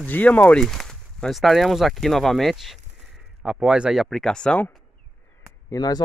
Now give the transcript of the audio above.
Dia, Mauri. Nós estaremos aqui novamente após aí a aplicação e nós